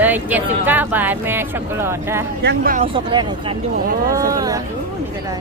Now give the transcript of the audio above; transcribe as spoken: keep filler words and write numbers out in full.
เลยเจ็ดสิบเก้าบาทแม่ช็อกโกแลตนะ ยังมาเอาช็อกโกแลตของกันอยู่ โอ้ ช็อกโกแลตโอ้นี่ก็ได้